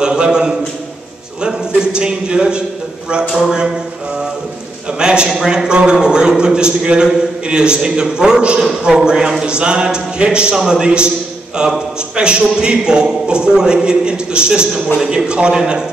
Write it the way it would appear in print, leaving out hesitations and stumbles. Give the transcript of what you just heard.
11:15, Judge, the right program, a matching grant program where we're able to put this together. It is a diversion program designed to catch some of these special people before they get into the system where they get caught in that.